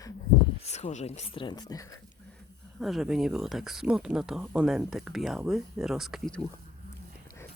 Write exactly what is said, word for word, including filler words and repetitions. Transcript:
Schorzeń wstrętnych. A żeby nie było tak smutno, to onętek biały rozkwitł.